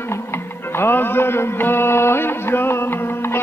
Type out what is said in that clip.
Azərbaycanım.